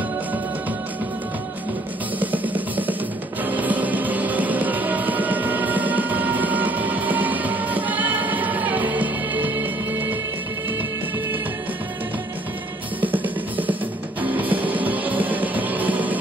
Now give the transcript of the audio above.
(no speech)